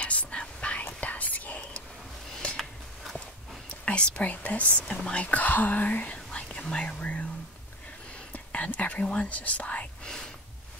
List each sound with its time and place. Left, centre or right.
0.0 s whispering: left
2.5 s a sound: centre
3.6 s speech: left
8.3 s whispering: left
9.1 s speech: left
10.0 s gasp: centre